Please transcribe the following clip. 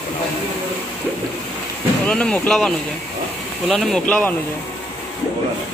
ઓલાને મોકલાવાનું છે, ઓલાને મોકલાવાનું છે.